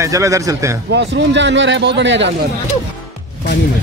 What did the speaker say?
चलो इधर चलते हैं। वॉशरूम जानवर है, बहुत बढ़िया जानवर पानी में।